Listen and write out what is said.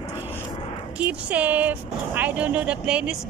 Keep safe. I don't know the plane is